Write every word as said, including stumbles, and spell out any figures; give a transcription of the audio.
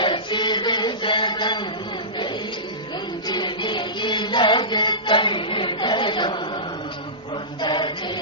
சிறு சதங்கை இலகு தங்கையும்.